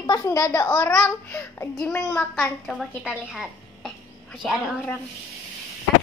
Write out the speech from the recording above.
Pas nggak ada orang, Jimeng makan. Coba kita lihat. Masih ada orang.